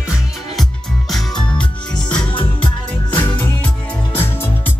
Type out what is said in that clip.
She's so inviting to me.